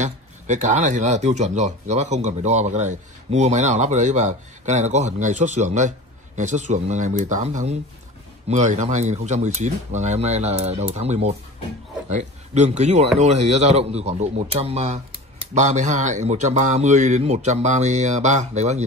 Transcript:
Cái cá này thì nó là tiêu chuẩn rồi, các bác không cần phải đo, vào cái này mua máy nào lắp vào đấy. Và cái này nó có hẳn ngày xuất xưởng đây, ngày xuất xưởng là ngày 18 tháng 10 năm 2019 và ngày hôm nay là đầu tháng 11. Đấy, đường kính của loại đô này thì dao động từ khoảng độ 132, 130 đến 133. Đấy bác nhìn.